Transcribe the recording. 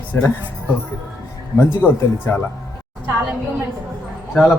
సరే, ఓకే, మంచిగా ఉంది తల్లి, చాలా చాలా ఇంప్రూవ్మెంట్. చాలా.